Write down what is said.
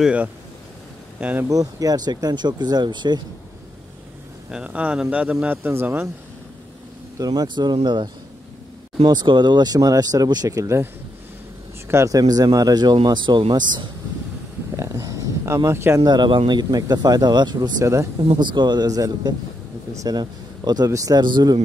Duruyor. Yani bu gerçekten çok güzel bir şey. Yani anında adımını attığın zaman durmak zorundalar. Moskova'da ulaşım araçları bu şekilde. Şu kar temizleme aracı olmazsa olmaz. Yani ama kendi arabanla gitmekte fayda var Rusya'da, Moskova'da özellikle. Mesela otobüsler zulüm.